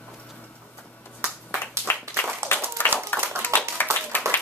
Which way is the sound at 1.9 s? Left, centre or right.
Left.